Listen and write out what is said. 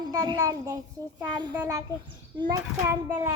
Sandala.